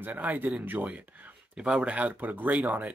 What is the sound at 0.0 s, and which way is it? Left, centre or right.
Speech, right.